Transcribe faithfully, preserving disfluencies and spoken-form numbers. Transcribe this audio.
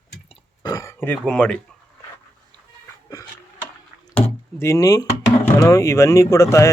ఇది గుమ్మడి. దీన్ని మనం ఇవన్నీ కూడా తయారు.